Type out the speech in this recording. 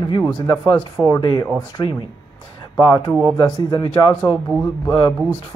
Views in the first 4 days of streaming. Part 2 of the season, which also boosts.